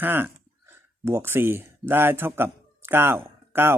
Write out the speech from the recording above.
5บวก4ได้เท่ากับ9 9